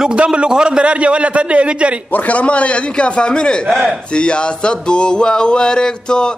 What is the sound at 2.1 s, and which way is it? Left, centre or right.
Speech, left.